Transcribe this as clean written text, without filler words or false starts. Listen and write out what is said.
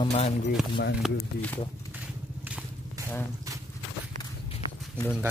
Mangrove dito. Ayan. Doon.